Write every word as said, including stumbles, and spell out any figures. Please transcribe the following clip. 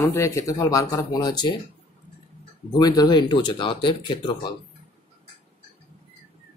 এর ক্ষেত্রফল বার করার ফর্মুলা হচ্ছে ভূমির দৈর্ঘ্য ইন্টু উচ্চতা, অতএব ক্ষেত্রফল।